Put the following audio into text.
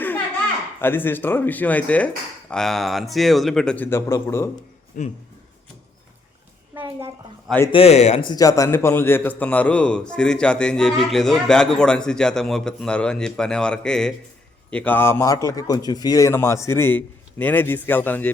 అది సిస్టర్ విషయం అయితే. అన్సీ వదిలిపెట్టి వచ్చింది అప్పుడప్పుడు. అయితే అన్సి చేత అన్ని పనులు చేపిస్తున్నారు, సిరి చేత ఏం చేపించట్లేదు, బ్యాగ్ కూడా అన్సి చేత మోపిస్తున్నారు అని చెప్పి అనేవరకే ఇక ఆ మాటలకి కొంచెం ఫీల్ అయిన మా సిరి నేనే తీసుకెళ్తానని చెప్పి.